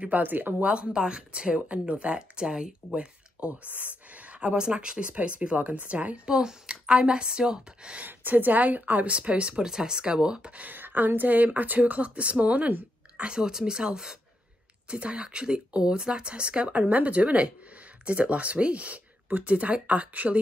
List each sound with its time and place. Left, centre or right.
0.0 s speech: right
0.7 s speech: centre
2.9 s a sound: right
4.4 s speech: centre
6.2 s speech: centre
8.0 s speech: right
10.7 s speech: right
13.3 s speech: centre; by 20.3 s right